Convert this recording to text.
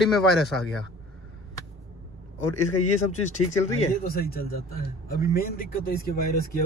में वायरस आ गया। और इसका ये सब चीज ठीक चल रही है? ये तो सही चल जाता है। अभी मेन दिक्कत तो इसके वायरस की है।